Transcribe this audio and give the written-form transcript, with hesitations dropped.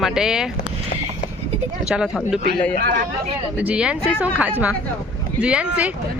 માટે. ચાલો, ઠંડુ પી લઈએ. જીએનસી શું ખાજમાં? જીએનસી.